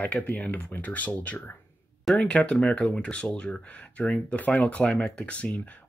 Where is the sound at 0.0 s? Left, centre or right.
Left.